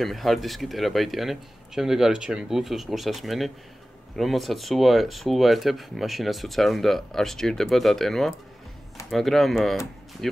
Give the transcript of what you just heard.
ჩემი hard disk-ი ტერაბაიტიანი, შემდეგ არის ჩემი Bluetooth ყურსასმენი, რომელსაც სულ ვაერთებ, მაშინაც როცა არ სჭირდება დატენვა, მაგრამ.